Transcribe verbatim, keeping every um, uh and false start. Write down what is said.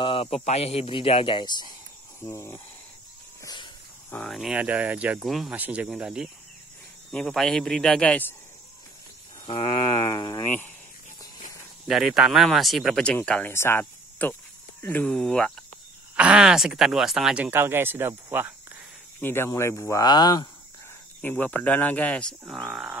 Pepaya hibrida guys. Ini. Nah, ini ada jagung, masih jagung tadi. Ini pepaya hibrida guys. Nah, ini dari tanah masih berapa jengkal nih? Satu, dua, ah sekitar dua setengah jengkal guys sudah buah. Ini udah mulai buah. Ini buah perdana guys. Nah,